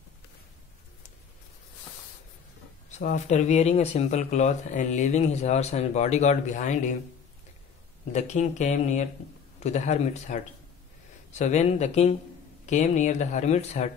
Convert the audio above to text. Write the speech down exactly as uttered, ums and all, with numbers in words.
So after wearing a simple cloth and leaving his horse and bodyguard behind him, the king came near to the hermit's hut. So when the king came near the hermit's hut,